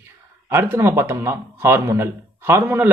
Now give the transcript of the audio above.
அடுத்து நம்ம பார்த்தோம்னா ஹார்மோனல்.